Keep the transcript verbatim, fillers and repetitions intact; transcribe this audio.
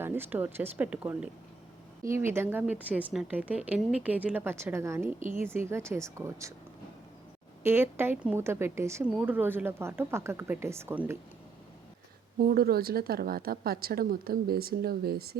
కానీ స్టోర్ చేసి పెట్టుకోండి. ఈ విధంగా మీరు చేసినట్టయితే ఎన్ని కేజీల పచ్చడి కానీ ఈజీగా చేసుకోవచ్చు. ఎయిర్ టైట్ మూత పెట్టేసి మూడు రోజుల పాటు పక్కకు పెట్టేసుకోండి. మూడు రోజుల తర్వాత పచ్చడి మొత్తం బేసిన్లో వేసి.